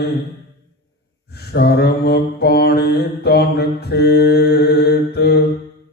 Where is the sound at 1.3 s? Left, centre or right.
Left.